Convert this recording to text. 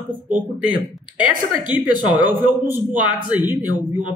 Por pouco tempo. Essa daqui, pessoal, eu vi alguns boatos aí, né? Eu vi uma